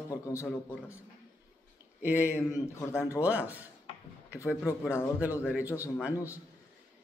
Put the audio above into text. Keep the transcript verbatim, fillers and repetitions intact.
Por Consuelo Porras. Eh, Jordán Rodas, que fue procurador de los derechos humanos.